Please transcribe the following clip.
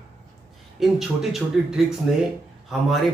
इन छोटी छोटी ट्रिक्स ने हमारे